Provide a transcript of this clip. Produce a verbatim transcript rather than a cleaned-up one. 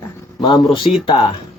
Ma'am Rosita.